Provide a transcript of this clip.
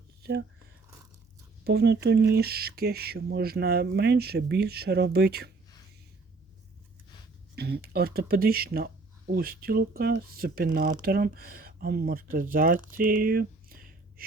Повноту ніжки, що можна менше, більше робити. Ортопедична устілка з супінатором, амортизацією.